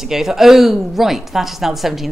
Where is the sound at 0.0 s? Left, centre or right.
Centre.